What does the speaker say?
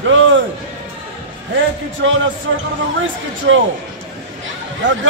Good. Hand control, now circle to the wrist control. Now go.